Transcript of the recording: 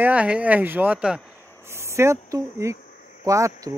RJ 104.